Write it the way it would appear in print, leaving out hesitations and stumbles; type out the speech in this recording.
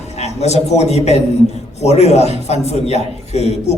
เมื่อสักครู่นี้เป็นหัวเรือฟันเฟืองใหญ่คือผู้